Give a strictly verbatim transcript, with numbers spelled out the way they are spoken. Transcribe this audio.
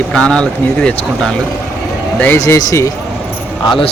ప్రాణాల మీదకి తెచ్చుకుంటాను. దయచేసి ఆలోచి.